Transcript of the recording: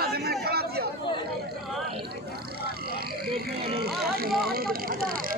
میں کھڑا تھیا۔